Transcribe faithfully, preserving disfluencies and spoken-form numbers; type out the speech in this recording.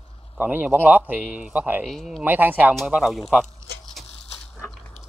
Còn nếu như bón lót thì có thể mấy tháng sau mới bắt đầu dùng phân.